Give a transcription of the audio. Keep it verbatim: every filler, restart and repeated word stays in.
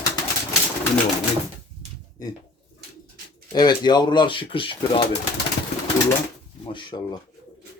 İn oğlum in. İn. Evet, yavrular şıkır şıkır abi. Dur lan. Maşallah.